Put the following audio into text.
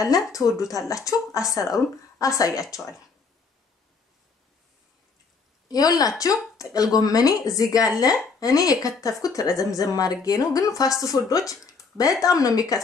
ትወዱታላችሁ። አሰራሩን አሳያችኋለሁ። ይኸውላችሁ ጥቅል ጎመኔ እዚህ ጋር አለ። እኔ የከተፍኩት ረዘምዘም አድርጌ ነው፣ ግን fast food ኦች በጣም ነው።